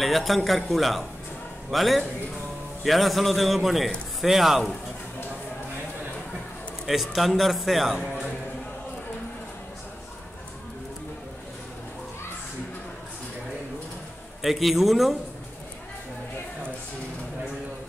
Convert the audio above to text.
Ya están calculados, ¿vale? Y ahora solo tengo que poner cout, estándar cout, x1.